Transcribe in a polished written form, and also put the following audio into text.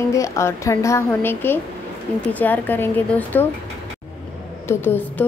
और ठंडा होने के इंतज़ार करेंगे दोस्तों। तो दोस्तों।